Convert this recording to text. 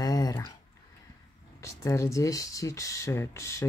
43,